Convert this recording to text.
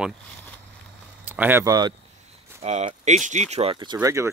I have a HD truck. It's a regular.